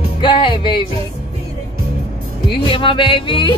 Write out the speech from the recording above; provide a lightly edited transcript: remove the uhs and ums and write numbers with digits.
Go ahead, baby. You hear my baby?